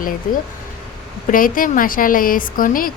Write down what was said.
లేదు. ఇప్పుడైతే మసాలా వేసుకొని.